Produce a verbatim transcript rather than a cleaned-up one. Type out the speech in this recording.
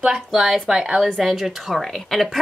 Black Lies by Alessandra Torre. And apparently